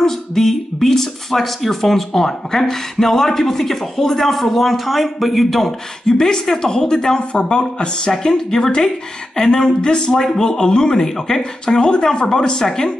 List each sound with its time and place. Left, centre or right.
0.0 s speech: centre